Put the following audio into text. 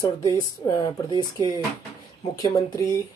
और देश प्रदेश के मुख्यमंत्री।